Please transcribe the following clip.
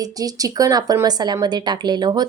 जी chicken आपण मसाल्यामध्ये टाकलेलं होतं.